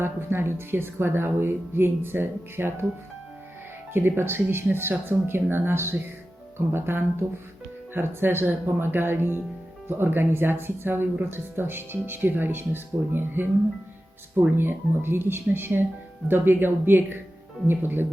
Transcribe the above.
Polaków na Litwie składały wieńce kwiatów. Kiedy patrzyliśmy z szacunkiem na naszych kombatantów, harcerze pomagali w organizacji całej uroczystości, śpiewaliśmy wspólnie hymn, wspólnie modliliśmy się, dobiegał bieg niepodległości.